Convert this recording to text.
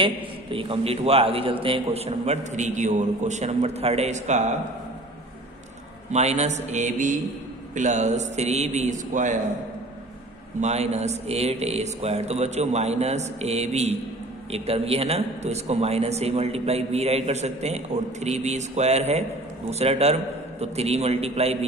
तो ये कंप्लीट हुआ। आगे चलते हैं क्वेश्चन नंबर 3 की ओर। Question number 3 है इसका minus a b plus 3b square minus 8a square। तो बच्चों minus A B एक टर्म ये है ना, तो इसको minus a multiply b write कर सकते हैं, और 3b square है दूसरा टर्म, तो 3 मल्टीप्लाई बी।